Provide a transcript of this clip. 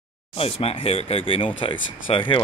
Hi, it's Matt here at GoGreen Autos. So here